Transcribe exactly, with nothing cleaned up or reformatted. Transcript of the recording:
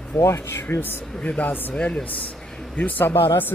Forte, Rio, Rio das Velhas, Rio Sabará.